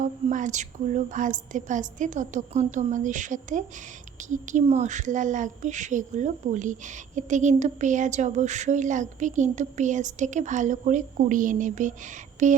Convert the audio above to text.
মাছগুলো ভাজতে ভাজতে ততক্ষণ তোমাদের সাথে কি কি মশলা লাগবে সেগুলো বলি। এতে কিন্তু পেঁয়াজ অবশ্যই লাগবে, কিন্তু পেঁয়াজটাকে ভালো করে কুড়িয়ে নেবে।